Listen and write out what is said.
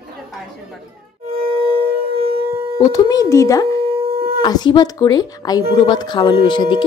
প্রথমেই দিদা আশীর্বাদ করে আইবুড়ো ভাত খাওয়ালো এশাদিকে।